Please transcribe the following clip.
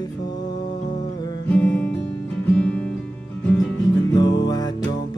For me, even though I don't.